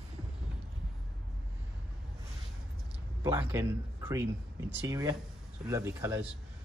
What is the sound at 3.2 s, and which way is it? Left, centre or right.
A man's voice, centre.